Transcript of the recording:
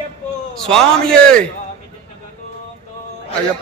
స్వామియే. అయ్యప్ప.